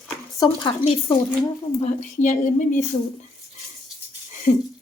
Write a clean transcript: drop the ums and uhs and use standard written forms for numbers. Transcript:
ส้มผักมีสูตรนะคะส้มผักอย่างอื่นไม่มีสูตร